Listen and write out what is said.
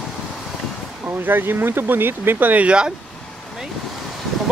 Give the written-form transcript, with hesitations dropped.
É um jardim muito bonito, bem planejado. Também.